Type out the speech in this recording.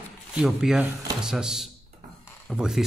η οποία θα σας βοηθήσει.